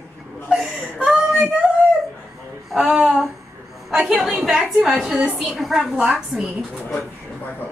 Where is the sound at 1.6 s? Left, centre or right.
Centre.